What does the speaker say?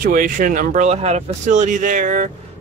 Situation, Umbrella had a facility there.